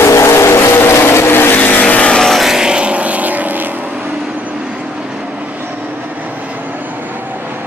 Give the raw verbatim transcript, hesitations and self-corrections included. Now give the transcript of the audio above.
(no speech)